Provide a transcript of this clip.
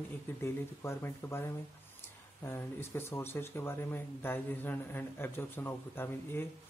ए की daily requirement के बारे में एंड इसके सोर्सेज के बारे में, digestion and absorption of vitamin A।